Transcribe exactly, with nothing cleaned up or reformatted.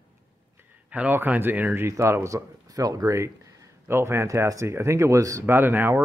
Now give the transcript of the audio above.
Had all kinds of energy, thought it was, felt great, felt fantastic. I think it was about an hour.